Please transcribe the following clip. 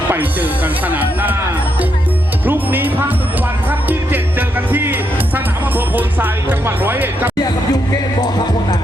ไปเจอกันสนามหน้า พรุ่งนี้พัก1 วันครับ27เจอกันที่สนามอำเภอโพนไทรจังหวัดร้อยเอ็ดครับ กับยูเครนบอกครับคนนะ